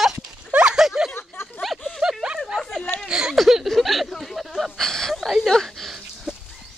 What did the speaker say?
Ay, no.